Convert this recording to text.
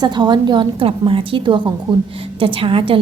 สะท้อนย้อนกลับมาที่ตัวของคุณจะช้าจะ